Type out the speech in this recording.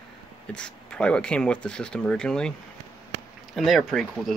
It's probably what came with the system originally, and they are pretty cool.